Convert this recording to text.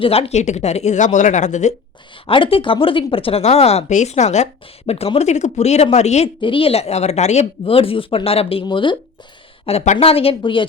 தான் கேட்டுக்கிட்டார். இதுதான் முதல்ல நடந்தது. அடுத்து கமருதீன் பிரச்சனை தான் பேசினாங்க. பட் கமருதீனுக்கு புரிகிற மாதிரியே தெரியலை. அவர் நிறைய வேர்ட்ஸ் யூஸ் பண்ணார் அப்படிங்கும்போது அதை பண்ணாதீங்கன்னு புரிய.